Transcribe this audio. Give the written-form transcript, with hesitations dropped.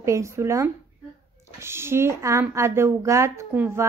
Pensulă și am adăugat cumva.